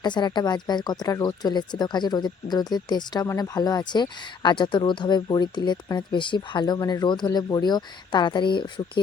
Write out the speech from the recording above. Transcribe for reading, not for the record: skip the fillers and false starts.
8টা 8:30 বাজবে, আর কতটা রোদ চলে এসেছে। দেখা যাচ্ছে রোদের তেজটা মানে ভালো আছে। আর যত রোদ হবে বড়ি দিলে মানে বেশি ভালো, মানে রোদ হলে বড়িও তাড়াতাড়ি শুকিয়ে।